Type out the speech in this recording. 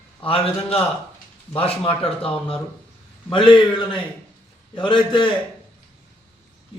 ఆ విధంగా భాష మాట్లాడుతూ ఉన్నారు. మళ్ళీ వీళ్ళని ఎవరైతే